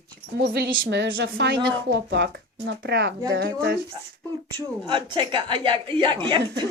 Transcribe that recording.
Mówiliśmy, że fajny chłopak, naprawdę. Jaki on współczuł. A czeka, a jak to?